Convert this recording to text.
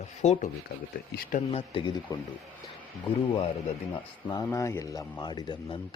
Photo ಬೇಕಾಗುತ್ತೆ. ಇಷ್ಟನ್ನು ತೆಗೆದುಕೊಂಡು ಗುರುವಾರದ ದಿನ ಸ್ನಾನ ಎಲ್ಲ ಮಾಡಿದ ನಂತರ.